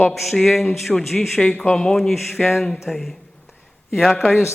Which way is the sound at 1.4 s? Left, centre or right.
Left.